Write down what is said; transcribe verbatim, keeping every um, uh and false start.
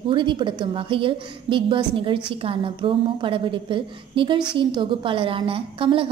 உறுதிப்படுத்தும் வகையில் பிக்பாஸ் நிகழ்ச்சிக்கான புரோமோ படப்பிடிப்பில் நிகழ்ச்சியின் தொகுப்பாளரான கமலஹாசன்.